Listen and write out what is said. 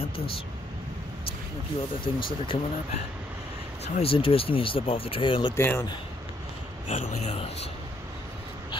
And a few other things that are coming up. It's always interesting you step off the trail and look down. God only knows.